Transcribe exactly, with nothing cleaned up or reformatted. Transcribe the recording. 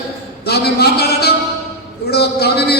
దాన్ని మాట్లాడటం ఇప్పుడు కౌనిని.